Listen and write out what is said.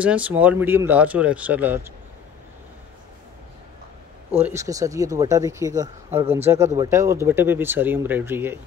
Small, medium, large और extra large. और इसके साथ ये दुपट्टा देखिएगा, ऑर्गेन्जा का दुपट्टा है और दुपट्टे पे भी सारी एम्ब्रॉयडरी है।